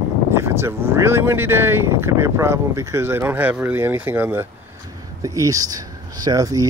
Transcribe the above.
If it's a really windy day, it could be a problem because I don't have really anything on the east, southeast.